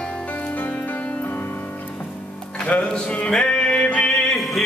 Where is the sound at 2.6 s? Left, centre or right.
Left.